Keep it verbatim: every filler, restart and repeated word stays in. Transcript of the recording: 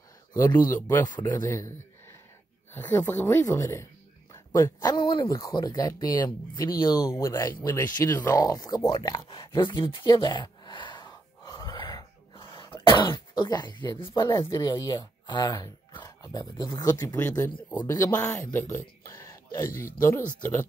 Gonna lose a breath for nothing. I can't fucking breathe for a minute. But I don't want to record a goddamn video when I when the shit is off. Come on now. Let's get it together. Okay, yeah, this is my last video, yeah. Uh, I'm having difficulty breathing. Oh, look at mine. Look, look. As you notice, the